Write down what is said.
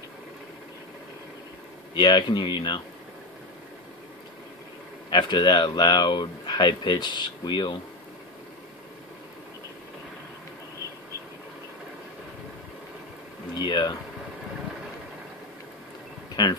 Yeah, I can hear you now. After that loud, high-pitched squeal. Yeah. Kind of.